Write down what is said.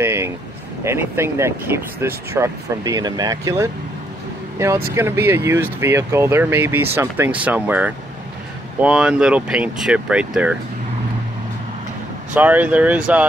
Anything that keeps this truck from being immaculate. You know, it's going to be a used vehicle. There may be something somewhere. One little paint chip right there. Sorry, there is